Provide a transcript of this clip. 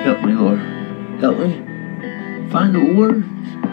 Help me, Lord. Help me find the words.